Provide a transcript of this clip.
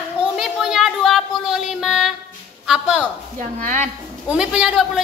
Umi punya 25 apel. Jangan. Umi punya 25.